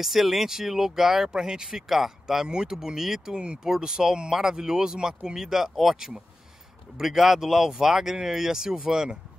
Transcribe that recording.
Excelente lugar pra gente ficar, tá? É muito bonito, um pôr do sol maravilhoso, uma comida ótima. Obrigado lá ao Wagner e a Silvana.